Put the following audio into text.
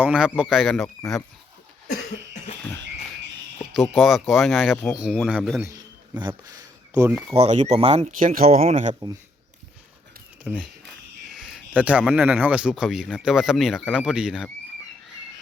นะครับบ่ไกลกันดอกนะครับ ตัวกอกับกอง่ายๆครับหกหูนะครับเรื่องนี้นะครับ ตัวกอกับอยู่ประมาณเคียงเข่าเขานะครับ ผม ตัวนี้ แต่ถ้ามันนั่นเขาก็ซุบเขาอีกนะครับแต่ว่าซ้ำนี่แหละกำลังพอดีนะครับ